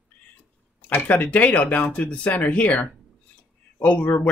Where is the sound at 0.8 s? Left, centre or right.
Left.